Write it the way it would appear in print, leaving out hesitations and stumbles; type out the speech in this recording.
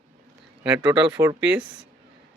মানে total 4 piece.